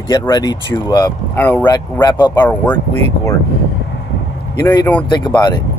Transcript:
Get ready to, I don't know, wrap up our work week, or, you know, you don't think about it.